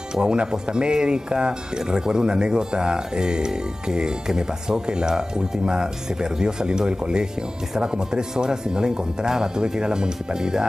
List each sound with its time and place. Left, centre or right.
0.1 s speech: right